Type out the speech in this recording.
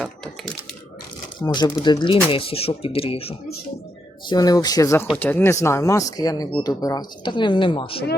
Такий. Може, буде длинный, якщо що, підріжу. Якщо вони взагалі захотять. Не знаю, маски я не буду брати. Так нема що.